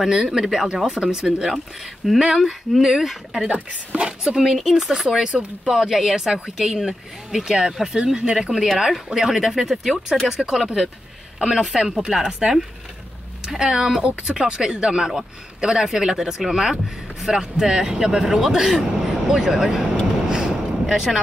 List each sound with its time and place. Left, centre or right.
0.1 s speech: centre
2.0 s speech: centre
3.4 s a woman's voice: right
4.6 s speech: centre
5.0 s speech: centre
8.0 s speech: right
8.4 s speech: centre
18.8 s vehicle: centre
20.8 s speech: centre